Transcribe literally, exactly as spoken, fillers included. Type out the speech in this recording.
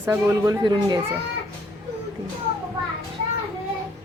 असा गोल गोल फिरून घ्यायचा आहे.